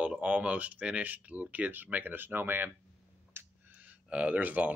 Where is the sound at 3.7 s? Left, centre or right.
Right.